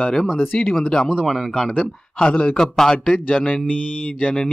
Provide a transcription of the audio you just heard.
அந்த சிடி வந்துட்டு அமுதவாணனுக்கானது. அதில் இருக்க பாட்டு ஜனனி ஜனனி.